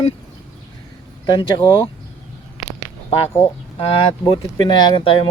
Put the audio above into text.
Tansya ko, pako. At butit pinayagan tayo.